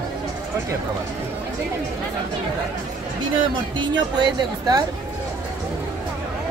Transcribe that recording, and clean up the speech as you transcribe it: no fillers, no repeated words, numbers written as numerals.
¿Cuál quiere probar? Vino de Mortiño, ¿puedes degustar?